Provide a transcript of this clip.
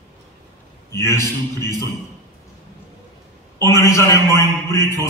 예수 그리스도입니다. 오늘 이 자리에 모인 우리